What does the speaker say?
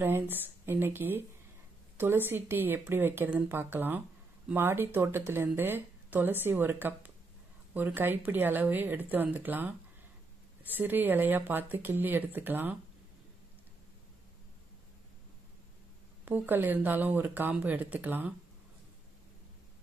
Friends, இன்னைக்கு துளசி tea எப்படி வைக்கிறதுன்னு பார்க்கலாம். மாடி தோட்டத்துலேருந்து துளசி ஒரு கப், ஒரு கைப்பிடி அளவு எடுத்து வந்துக்கலாம். சிறு இலையாக பார்த்து கிள்ளி எடுத்துக்கலாம். பூக்கள் இருந்தாலும் ஒரு காம்பு எடுத்துக்கலாம்.